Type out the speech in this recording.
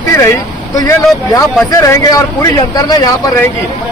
रही तो ये लोग यहाँ फंसे रहेंगे और पूरी यंत्रणा यहाँ पर रहेगी।